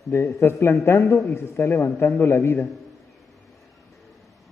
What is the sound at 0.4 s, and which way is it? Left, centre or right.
A man's voice, left.